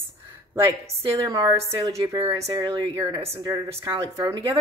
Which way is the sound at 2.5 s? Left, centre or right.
Right.